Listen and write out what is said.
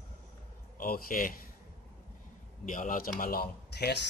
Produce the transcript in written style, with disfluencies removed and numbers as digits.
โอเค เดี๋ยวเราจะมาลอง test.